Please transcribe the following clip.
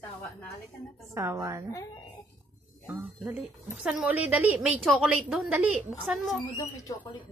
Tawa na. Halika na. Sawa na. Oh, dali. Buksan mo uli, dali. May chocolate doon, dali. Buksan mo. Buksan mo daw, may chocolate.